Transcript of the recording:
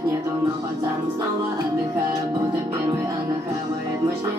Нету, но пацаном снова отдыхаю, будто первый, она хавает мой член.